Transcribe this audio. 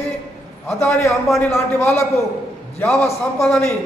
అదాని, అంబానీ లాంటి వాళ్లకు జావ సంపదని.